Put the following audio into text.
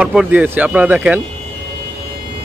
পর দিয়েছি, আপনারা দেখেন।